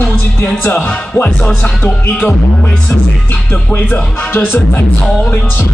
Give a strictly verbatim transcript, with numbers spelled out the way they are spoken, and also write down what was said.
不仅点着，万兽抢夺一个王位是谁定的规则？人生在丛林。